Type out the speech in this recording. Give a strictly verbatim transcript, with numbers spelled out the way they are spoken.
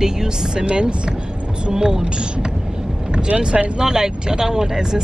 They use cement to mold. Do you understand? It's not like the other one that is.